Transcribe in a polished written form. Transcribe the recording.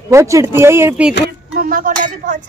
बहुत चिढ़ती है ये पीकू। मम्मा को ना भी बहुत।